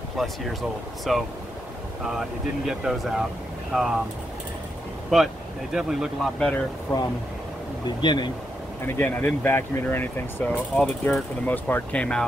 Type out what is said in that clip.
plus years old. So it didn't get those out. But they definitely look a lot better from the beginning. And again, I didn't vacuum it or anything, so all the dirt for the most part came out.